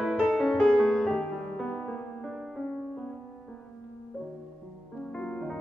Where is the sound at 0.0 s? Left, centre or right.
Centre.